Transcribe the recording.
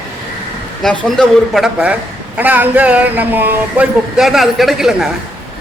நான் சொந்த ஊர் படப்பை. ஆனால் அங்கே நம்ம போய் தேடினா அது கிடைக்கலங்க.